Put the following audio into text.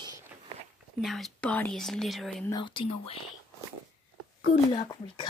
Now his body is literally melting away. Good luck recovering.